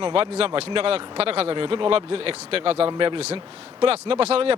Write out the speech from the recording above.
Var, nizam var. Şimdiye kadar para kazanıyordun. Olabilir. Eksikte kazanmayabilirsin. Burasını başarılı yap.